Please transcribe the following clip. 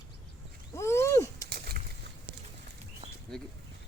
দেখি।